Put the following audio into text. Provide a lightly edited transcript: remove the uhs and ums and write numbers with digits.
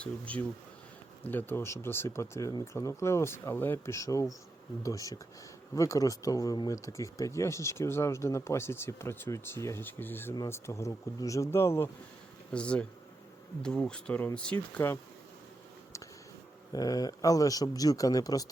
Бджіл для того, щоб засипати мікронуклеус, але пішов дощик. Використовуємо ми таких 5 ящичків завжди на пасіці. Працюють ці ящички з 2018 року дуже вдало. З двох сторон сітка. Але щоб бджілка не